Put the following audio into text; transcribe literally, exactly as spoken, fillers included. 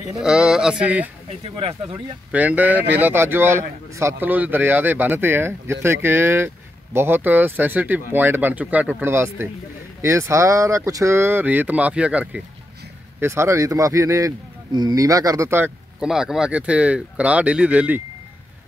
ا، اسیں ایتھے کوئی رستہ تھوڑی آ۔ پنڈ بیلا تاجووال ستلج دریا دے بنھ تے ہے، جتھے کہ بہت سینسیٹو پوائنٹ بن چکا ٹٹن واسطے۔ ایہہ سارا کجھ ریت مافیا کر کے، ایہہ سارا ریت مافیا نے نیواں کر دتا گھما گھما کے ایتھے کراہ ڈیلی ڈیلی۔